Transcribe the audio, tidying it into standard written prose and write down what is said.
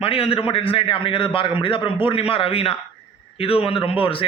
மணி வந்து ரொம்ப டென்ஷன் ஆகிட்டேன் அப்படிங்கிறது பார்க்க முடியுது. அப்புறம் பூர்ணிமா ரவீனா இதுவும் வந்து ரொம்ப ஒரு